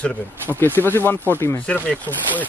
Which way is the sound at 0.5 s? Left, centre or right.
Left.